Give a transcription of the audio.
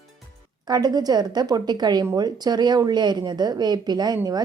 കടുക് ചേർത്ത് പൊട്ടിക്കഴിയുമ്പോൾ ചെറിയ ഉള്ളി അരിഞ്ഞത്, വേപ്പില എന്നിവ